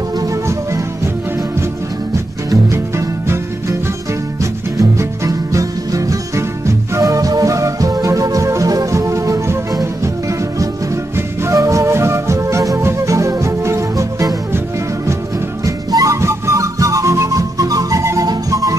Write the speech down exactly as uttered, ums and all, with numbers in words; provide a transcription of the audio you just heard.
(no speech)